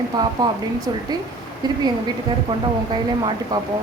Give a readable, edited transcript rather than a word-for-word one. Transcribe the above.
பார்ப்போம் அப்படின்னு சொல்லிட்டு திருப்பி எங்கள் வீட்டுக்காரர் கொண்டா உன் கையிலே மாட்டி பார்ப்போம்.